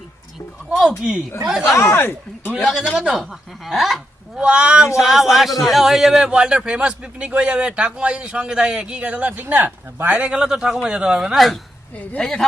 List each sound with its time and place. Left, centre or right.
0.7 s a man's voice: centre
1.7 s speech: left
2.6 s speech: centre
4.4 s a man's voice: centre
5.0 s a man's voice: centre; by 10.3 s right
10.3 s a man's voice: centre
11.3 s speech: centre